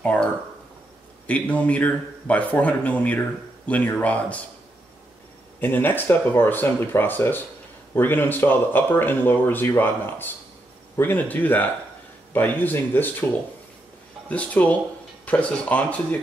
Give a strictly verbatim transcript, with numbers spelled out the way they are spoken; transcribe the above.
Our eight millimeter by four hundred millimeter linear rods. In the next step of our assembly process, we're gonna install the upper and lower Z-rod mounts. We're gonna do that by using this tool. This tool presses onto the